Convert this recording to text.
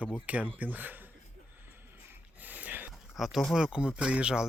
Або кемпінг. А того року ми приїжджали.